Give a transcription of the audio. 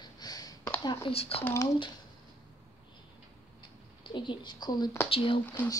That is called, I think it's called Jokers.